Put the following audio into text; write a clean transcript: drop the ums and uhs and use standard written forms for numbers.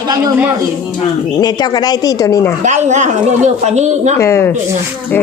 เนี่ยเจ้าก็ได้ที่ตัวนี้นะ ได้นะเยอะๆกว่านี้เนาะ เออ